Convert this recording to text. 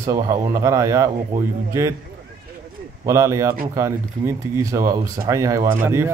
Waxa uu noqonayaa waqooyi ujeed. Walaalayaal, dhulkaani dukumentigiisa waa uu saxan yahay, waa nadiif.